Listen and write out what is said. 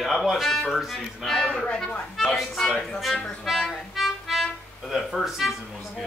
I watched the first season. I never I only read one. Mary watched the second Poppins, that's the first season. one I read. But that first season was good.